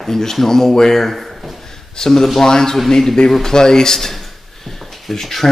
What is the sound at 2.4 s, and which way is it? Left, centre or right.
Speech, centre.